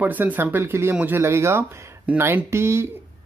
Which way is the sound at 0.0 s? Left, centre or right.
Right.